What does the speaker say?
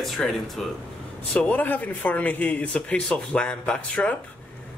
Straight into it. So what I have in front of me here is a piece of lamb backstrap.